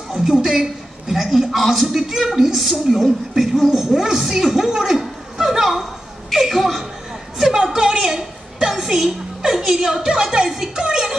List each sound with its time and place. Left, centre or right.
0.1 s a woman's voice: centre
7.5 s speech: centre
8.0 s a sound: centre
10.0 s speech: right